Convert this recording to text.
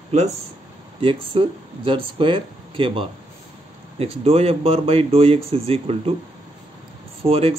Plus x z square k bar. Next, dou f bar by dou x is equal to 4x.